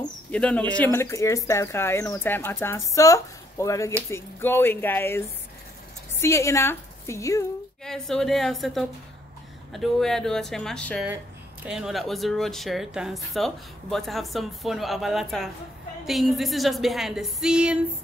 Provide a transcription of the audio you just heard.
You don't know, I change my little hairstyle because you know time hot and so, but we're gonna get it going, guys. See you in a few. Guys, so they have set up. I do where I do, I change my shirt. You know that was the road shirt, and so we're about to have some fun. We have a lot of things. This is just behind the scenes.